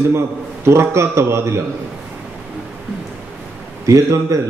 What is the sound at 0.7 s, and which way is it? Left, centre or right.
Speech, right.